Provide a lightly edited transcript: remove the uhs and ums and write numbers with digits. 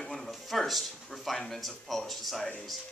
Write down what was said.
One of the first refinements of polished societies.